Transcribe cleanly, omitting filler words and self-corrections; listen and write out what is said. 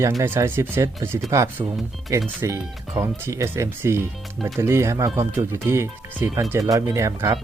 ยังได้ใช้ชิปเซ็ตประสิทธิภาพสูง N4 ของ TSMC แบตเตอรี่ให้มาความจุอยู่ที่ 4,700 มิลลิแอมป์ครับ